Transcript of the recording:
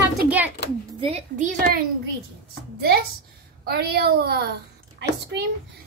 Have to get these are ingredients. This Oreo ice cream.